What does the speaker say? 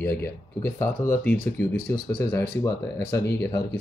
गया, क्योंकि 7300 क्यूरीज थी, उसमें से जाहिर सी बात है ऐसा नहीं है कि हर किसी।